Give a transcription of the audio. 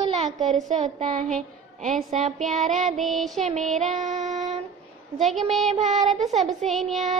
कर सोता है, ऐसा प्यारा देश मेरा। जग में भारत सबसे न्यारा।